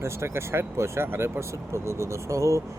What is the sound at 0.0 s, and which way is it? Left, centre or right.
Speech, right.